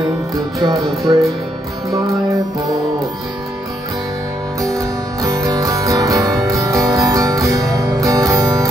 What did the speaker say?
They'll try to break my balls.